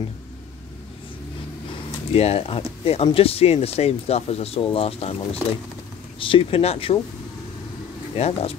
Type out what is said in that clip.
Yeah, I'm just seeing the same stuff as I saw last time, honestly. Supernatural. Yeah, that's